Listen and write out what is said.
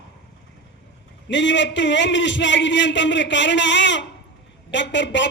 ನೀನು ಇವತ್ತು home minister ಆಗಿದೆಯಾ ಅಂತಂದ್ರೆ ಕಾರಣ ಡಾಕ್ಟರ್ ಬಾಬಾ.